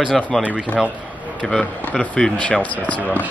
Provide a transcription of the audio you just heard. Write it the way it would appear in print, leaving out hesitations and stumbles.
Raise enough money, we can help give a bit of food and shelter to